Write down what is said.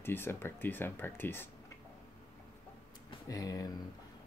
And practice and practice. And